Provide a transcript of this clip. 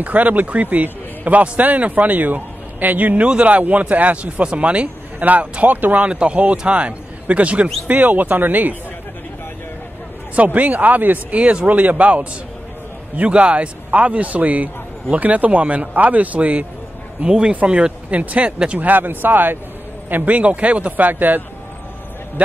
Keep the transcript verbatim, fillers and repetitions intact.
Incredibly creepy if I was standing in front of you and you knew that I wanted to ask you for some money and I talked around it the whole time, because you can feel what's underneath. So being obvious is really about you guys obviously looking at the woman, obviously moving from your intent that you have inside and being okay with the fact that.